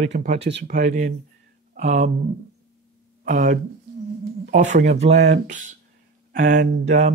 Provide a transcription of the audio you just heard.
Can participate in, offering of lamps, and